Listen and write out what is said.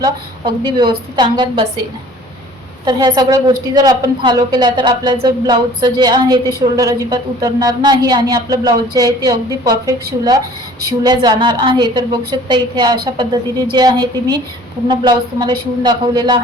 अगदी व्यवस्थित अंगात बसेल. तर ह्या सगळ्या गोष्टी जर आपण फॉलो केल्या तर आपल्या जर ब्लाऊजचं जे आहे ते शोल्डर अजिबात उतरणार नाही आणि आपलं ब्लाऊज जे आहे ते अगदी परफेक्ट शिवल्या जाणार आहे. तर बघू शकता, इथे अशा पद्धतीने जे आहे ते मी पूर्ण ब्लाऊज तुम्हाला शिवून दाखवलेला.